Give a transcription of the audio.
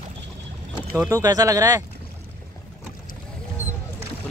छोटू कैसा लग रहा है?